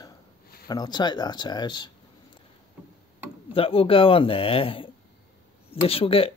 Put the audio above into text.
And I'll take that out. That will go on there. This will get